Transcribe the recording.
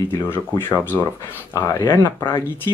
Видели уже кучу обзоров, а реально про.